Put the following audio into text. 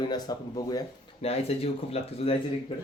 असं आपण बघूया. आणि आईचा जीव खूप लागतो. तू जायचं इकडे.